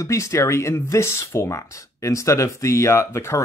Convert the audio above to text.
The Bestiary in this format instead of the current